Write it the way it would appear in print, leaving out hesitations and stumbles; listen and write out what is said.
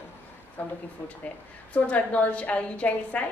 So I'm looking forward to that. So I want to acknowledge Eugenie Say.